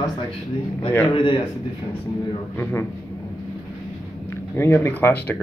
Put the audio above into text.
Actually, like every day I see difference in New York. You have any Clash stickers?